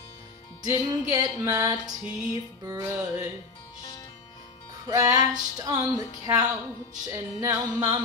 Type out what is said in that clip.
Didn't get my teeth brushed. Crashed on the couch, and now my